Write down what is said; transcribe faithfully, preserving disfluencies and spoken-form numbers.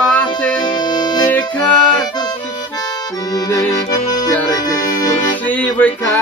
Toate necazuri și suspine, iar când sfârși voi.